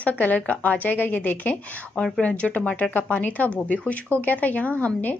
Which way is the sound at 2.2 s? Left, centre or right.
Centre.